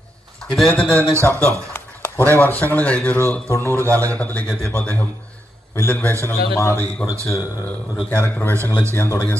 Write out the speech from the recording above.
ഇദ്ദേഹത്തിന്റെ തന്നെ ശബ്ദം കുറെ വർഷങ്ങൾ കഴിഞ്ഞൊരു 90 കാലഘട്ടത്തിലേക്ക് എത്തിയപ്പോൾ അദ്ദേഹം വില്ലൻ വേഷങ്ങളിൽ നിന്ന് മാറി കുറച്ച് ഒരു ക്യാരക്ടർ വേഷങ്ങൾ ചെയ്യാൻ തുടങ്ങിയ.